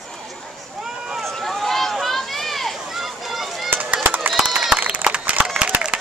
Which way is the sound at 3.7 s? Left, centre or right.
Right.